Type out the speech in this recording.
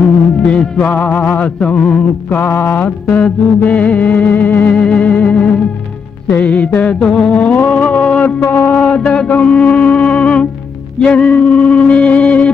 விஸ்வாசம் காத்ததுவே செய்ததோர் பாதகம் எண்ணி.